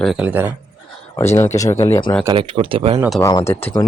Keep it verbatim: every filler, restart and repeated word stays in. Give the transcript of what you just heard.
কালি দ্বারা। অরিজিনাল কেশরকালি আপনারা কালেক্ট করতে পারেন অথবা আমাদের থেকেও।